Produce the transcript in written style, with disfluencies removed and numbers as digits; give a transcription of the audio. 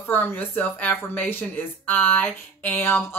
Affirm yourself affirmation is I am